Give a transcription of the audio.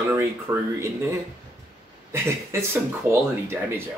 Gunnery crew in there. There's some quality damage.